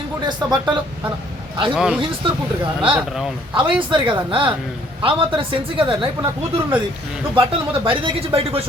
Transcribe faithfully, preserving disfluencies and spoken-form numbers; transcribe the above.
కూడా వేస్తా బట్టలు అని ఊహిస్తారు కదా అన్న. అనుకుంటారు, అవును. ఆలోచిస్తారు కదన్నా. ఆ మాత్రం సెన్స్ కదన్నా. ఇప్పుడు నా కూతురు ఉన్నది, నువ్వు బట్టలు మొత్తం బరి తెగించి బయటకు వచ్చి.